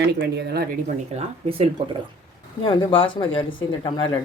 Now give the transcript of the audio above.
பிரியாணிக்கு வேண்டியதெல்லாம் ரெடி பண்ணிக்கலாம். விசில் போட்டுக்கலாம். இங்கே வந்து பாசுமதி அரிசி இந்த டம்ளரில்.